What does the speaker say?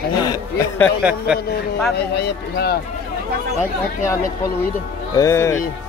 E eu o nome já tem a mente poluída. É.